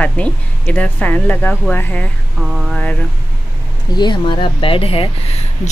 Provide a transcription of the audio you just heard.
बात नहीं। इधर फ़ैन लगा हुआ है और ये हमारा बेड है।